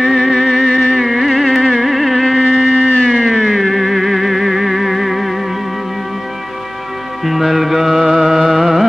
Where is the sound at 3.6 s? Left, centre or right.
Centre.